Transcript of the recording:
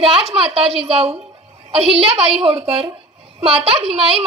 Rajmata Jijau, Ahilyabai Holkar, Mata Bhimai.